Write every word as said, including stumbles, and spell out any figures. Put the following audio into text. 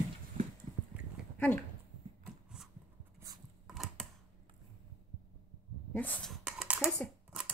Honey. Ja, Scheiße.